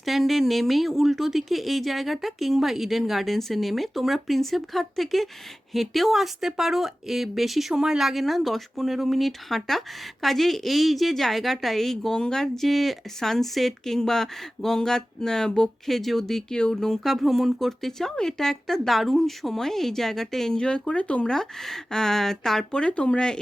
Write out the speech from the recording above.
স্ট্যান্ডে নেমেই উল্টো দিকে এই জায়গাটা, কিংবা ইডেন গার্ডেন্সে নেমে তোমরা প্রিন্সেপ ঘাট থেকে হেঁটেও আসতে পারো, বেশি সময় লাগে না, 10-15 মিনিট হাঁটা। কাজেই এই যে জায়গাটা, এই গঙ্গার যে সানসেট কিংবা গঙ্গা বক্ষে যদি কেউ নৌকা ভ্রমণ করতে চাও, এটা একটা দারুণ সময়। এই জায়গাটা এনজয় করে তোমরা তারপরে তোমরা।